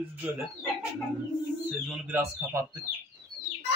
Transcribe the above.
Biz böyle. Sezonu biraz kapattık.